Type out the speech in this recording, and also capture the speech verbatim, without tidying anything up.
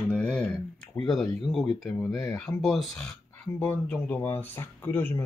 때문에 고기가 다 익은 거기 때문에 한 번 싹, 한 번 정도만 싹 끓여주면.